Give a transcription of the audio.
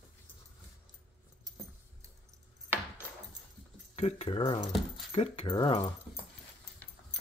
Good girl. Good girl.